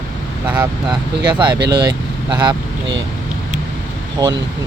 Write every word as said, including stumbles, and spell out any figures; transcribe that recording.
นะครับนะเพิ่งจะใส่ไปเลยนะครับ นี่ ทน